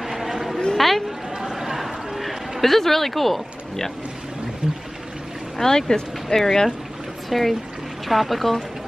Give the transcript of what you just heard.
Hi. This is really cool. Yeah. I like this area. It's very tropical.